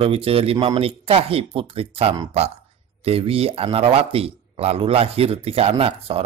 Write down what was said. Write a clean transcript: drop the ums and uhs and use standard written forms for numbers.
Brawijaya V menikahi Putri Campa, Dewi Anarawati, lalu lahir 3 anak,